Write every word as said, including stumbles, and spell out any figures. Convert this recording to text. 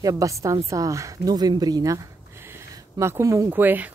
È abbastanza novembrina, ma comunque.